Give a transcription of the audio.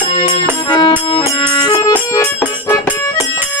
(no speech)